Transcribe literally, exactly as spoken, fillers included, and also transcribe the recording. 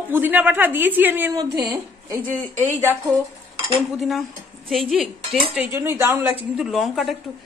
পুদিনা বাটা দিয়েছি আমি এর মধ্যে, এই যে এই দেখো কোন পুদিনা, সেই যে টেস্ট এই জন্যই দারুণ লাগছে, কিন্তু লঙ্কাটা একটু।